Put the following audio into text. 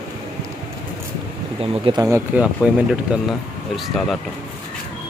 ഇത് നമുക്ക് തങ്ങൾക്ക് അപ്പോയിൻമെന്റ് എടുത്ത് തന്ന ഒരു ഉസ്താദാട്ടോ.